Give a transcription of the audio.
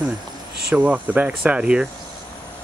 I'm gonna show off the back side here.